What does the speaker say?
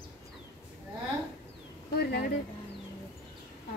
പോരില്ല അങ്ങട്.